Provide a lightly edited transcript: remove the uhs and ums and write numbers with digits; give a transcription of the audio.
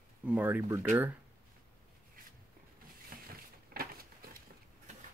Marty Brodeur.